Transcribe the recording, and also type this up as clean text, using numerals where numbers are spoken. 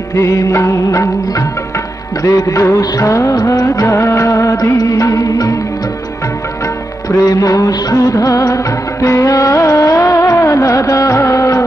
মুখ দেখব শাহজাদি, প্রেম সুধার পেয়ালা।